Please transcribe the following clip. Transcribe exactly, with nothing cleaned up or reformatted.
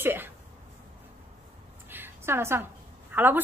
血。算了算了，好了不。